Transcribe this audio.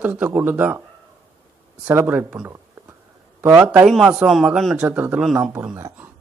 நட்சத்திரத்தை கொண்டு தான் செலிப்ரேட் பண்ணுறோம். இப்போ தை மாதம் மகன் நட்சத்திரத்தில் நான் பிறந்தேன்.